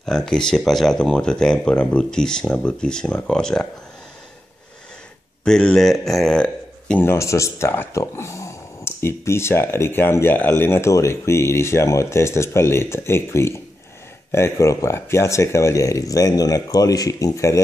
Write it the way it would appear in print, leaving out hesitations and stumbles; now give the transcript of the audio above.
Anche se è passato molto tempo, è una bruttissima, bruttissima cosa per il nostro Stato. Il Pisa ricambia allenatore, qui risiamo a testa Spalletta e qui, eccolo qua, Piazza e Cavalieri vendono alcolici in carrello.